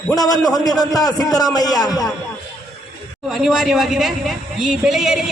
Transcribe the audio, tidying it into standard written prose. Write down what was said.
ಗುಣವನ್ನು ಹೊಂದಿದಂತಹ ಸಿದ್ದರಾಮಯ್ಯ. ಅನಿವಾರ್ಯವಾಗಿದೆ. ಈ ಬೆಲೆ ಏರಿಕೆ.